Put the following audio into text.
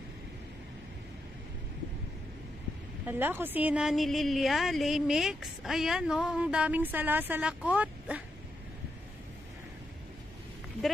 Hala, kusina ni Lilia, Laymix. Ayan oh, ang daming salasalakot.